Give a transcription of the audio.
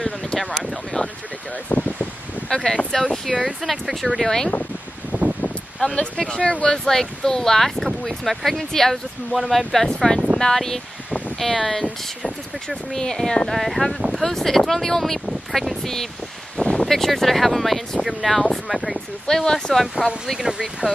Than the camera I'm filming on, it's ridiculous. Okay, so here's the next picture we're doing. This picture was like the last couple weeks of my pregnancy. I was with one of my best friends, Maddie, and she took this picture for me, and I haven't posted. It's one of the only pregnancy pictures that I have on my Instagram now for my pregnancy with Layla, so I'm probably gonna repost.